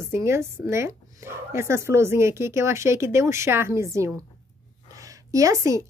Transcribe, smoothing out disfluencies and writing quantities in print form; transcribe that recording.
Florzinhas, né? Essas florzinhas aqui que eu achei que deu um charmezinho. E assim,